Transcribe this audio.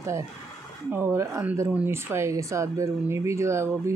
है और अंदरूनी सफाई के साथ बैरूनी भी जो है वो भी।